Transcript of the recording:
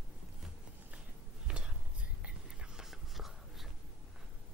And then I'm gonna close.